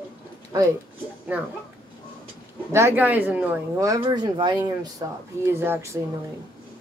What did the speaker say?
Okay, now. That guy is annoying. Whoever's inviting him, stop. He is actually annoying.